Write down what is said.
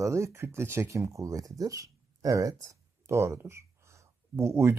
Kütle çekim kuvvetidir. Evet, doğrudur. Bu uydu.